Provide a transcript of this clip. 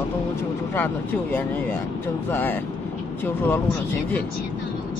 动物救助站的救援人员正在救助的路上前进。